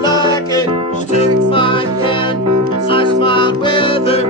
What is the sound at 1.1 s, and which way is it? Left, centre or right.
Music, centre.